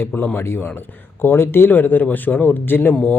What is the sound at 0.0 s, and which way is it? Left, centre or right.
Speech, left.